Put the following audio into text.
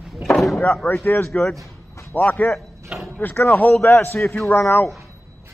Yeah, right there is good. Lock it. Just gonna hold that, see if you run out.